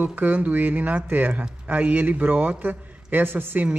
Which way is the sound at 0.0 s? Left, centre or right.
Right.